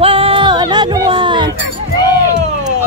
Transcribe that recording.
Wow, another one.